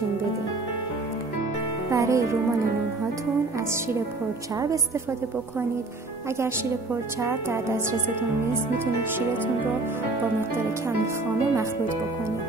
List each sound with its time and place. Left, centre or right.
1.9 s speech: right
7.2 s speech: right